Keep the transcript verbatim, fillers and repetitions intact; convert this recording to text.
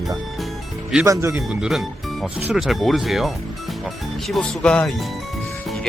일반적인 분들은 어, 수출을 잘 모르세요. 어, 키로수가 이, 이게.